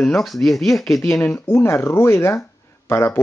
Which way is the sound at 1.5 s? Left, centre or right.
Left.